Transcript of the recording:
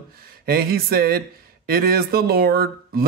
And he said, "It is the Lord.